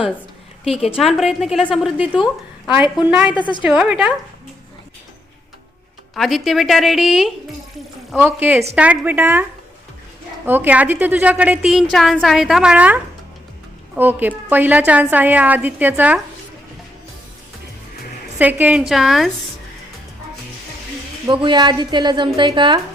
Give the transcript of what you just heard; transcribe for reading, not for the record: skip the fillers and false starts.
ठीक आहे, छान प्रयत्न केला समृद्धी तू. आहे पुन्हा आहे तसंच ठेवा बेटा. आदित्य बेटा, ready? Okay, start बेटा. ओके आदित्य, तुझ्याकडे तीन चान्स आहेत हा बाळा. ओके, पहिला चान्स आहे आदित्यचा. सेकंड चान्स, बघूया आदित्यला जमतंय का.